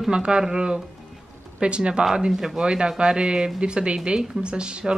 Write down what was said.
Măcar pe cineva dintre voi, dacă are lipsă de idei, cum să-și